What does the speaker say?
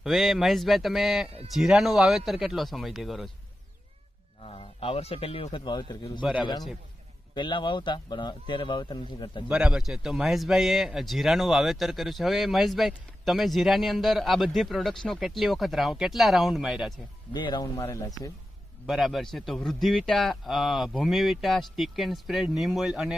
હવે મહેશભાઈ, તમે જીરાનું વાવેતર કેટલો સમયથી કરો છો? હા, આ વર્ષે પહેલી વખત વાવેતર કર્યું છે. બરાબર છે. પહેલા વાવતા, પણ અત્યારે વાવેતર નથી કરતા. બરાબર છે. તો મહેશભાઈએ જીરાનું વાવેતર કર્યું છે. હવે મહેશભાઈ, તમે જીરાની અંદર આ બધી પ્રોડક્ટ્સનો કેટલી વખત રાઉન્ડ, કેટલા રાઉન્ડ માર્યા છે? બે રાઉન્ડ મારેલા છે. બરાબર છે. તો વૃદ્ધિવિટા, ભૂમિવિટા, stick and spread, neem oil અને